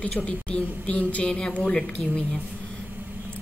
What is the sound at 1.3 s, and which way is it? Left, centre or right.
Speech, centre.